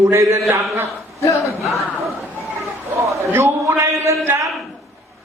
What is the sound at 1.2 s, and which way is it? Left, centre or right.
Speech, left.